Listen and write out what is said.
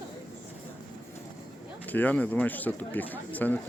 Кияни думають, що це тупік. Це не.